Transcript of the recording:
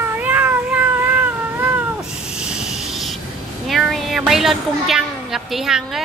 Bay lên cung trăng gặp chị Hằng.